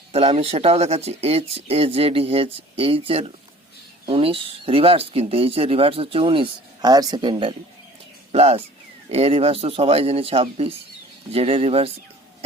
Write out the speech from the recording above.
তাহলে আমি সেটাও দেখাচ্ছি। HAZH, H এর 19 রিভার্স কিন্তু, এইচ এর রিভার্স হচ্ছে 19, higher secondary, plus এ রিভার্স তো সবাই জানি 26, জেড এর রিভার্স।